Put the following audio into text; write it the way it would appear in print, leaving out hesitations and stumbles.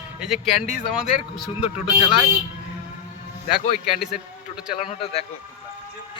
এই যে ক্যান্ডিস আমাদের খুব সুন্দর টোটো চালায়, দেখো এই ক্যান্ডিসের টোটো চালানোটা দেখো তোমরা।